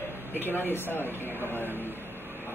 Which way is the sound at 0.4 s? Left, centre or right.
Left.